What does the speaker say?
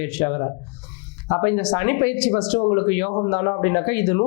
பயிற்சி ஆகிறார். அப்போ இந்த சனி பயிற்சி ஃபஸ்ட்டு உங்களுக்கு யோகம் தானோ அப்படின்னாக்கா இது.